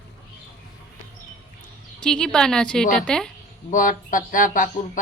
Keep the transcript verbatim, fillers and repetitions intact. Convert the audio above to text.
কি কি পান আছে এটাতে? বট পাতা, পাকুড়।